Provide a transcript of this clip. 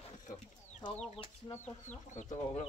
خب. تا آقا قدسنا پاک. تا آقا.